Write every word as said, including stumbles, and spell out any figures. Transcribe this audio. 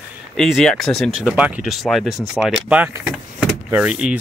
Easy access into the back, you just slide this and slide it back. Very easy.